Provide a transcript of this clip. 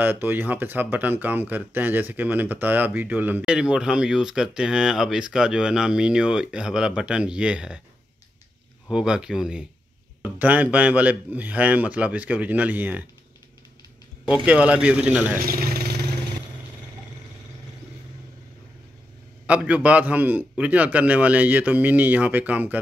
है। तो यहाँ पे सब बटन काम करते हैं, जैसे कि मैंने बताया वीडियो लंबी। रिमोट हम यूज़ करते हैं। अब इसका जो है ना मीन्यू वाला बटन ये है, होगा क्यों नहीं, दाएं बाएं वाले हैं, मतलब इसके ओरिजिनल ही हैं। ओके वाला भी ओरिजिनल है। अब जो बात हम ओरिजिनल करने वाले हैं, ये तो मिनी यहाँ पे काम कर।